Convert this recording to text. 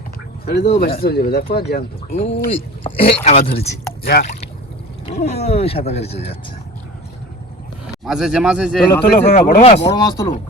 ছেড়ে দেবো, বেশি চলে যাবে, দেখো জ্যান্ত। ওই আবার ধরেছি, যা। সাঁতার কেটে চলে যাচ্ছে। মাছ হয়েছে, মাছ হয়েছে। তোলো তোলো কাকা, বড় মাছ। বড় মাছ তোলো।